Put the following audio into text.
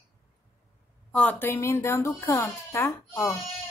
Ó, tô emendando o canto, tá? Ó.